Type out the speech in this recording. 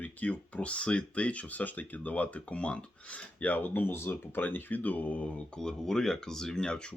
Просити чи все ж таки давати команду. Я в одному з попередніх відео, коли говорив, як зрівняв.